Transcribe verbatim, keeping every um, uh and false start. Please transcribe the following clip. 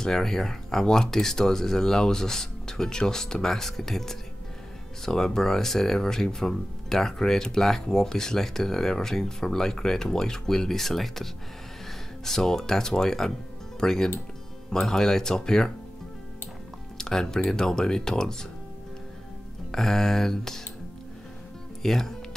Layer here, and what this does is it allows us to adjust the mask intensity. So remember I said everything from dark grey to black won't be selected and everything from light grey to white will be selected. So that's why I'm bringing my highlights up here and bringing down my midtones. And yeah.